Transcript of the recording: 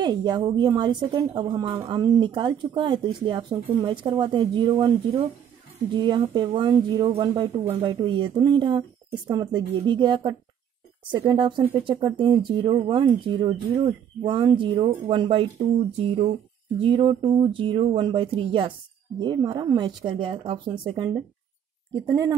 या होगी हमारी सेकंड। अब हम निकाल चुका है तो इसलिए ऑप्शन को मैच करवाते हैं। 0 1 0 जी, यहाँ पे 1 0 1/2 1/2, ये तो नहीं रहा, इसका मतलब ये भी गया cut. Second option पे चेक करते हैं, 0 1 0 0 1 0 1/2 0 0 2 0 1/3, यस ये हमारा मैच कर गया ऑप्शन सेकंड। कितने।